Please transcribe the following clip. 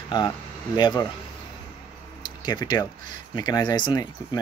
Labor, capital, mechanization, equipment.